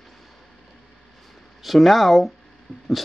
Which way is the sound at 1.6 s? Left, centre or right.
Centre.